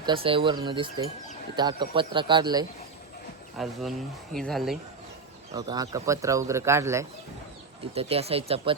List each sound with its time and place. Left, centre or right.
0.0 s speech: centre
3.6 s speech: centre
5.5 s speech: centre
7.9 s speech: right